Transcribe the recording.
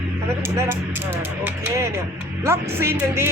อันนั้นก็หมุนได้ละโอเคเนี่ยล็อกซีลอย่างดี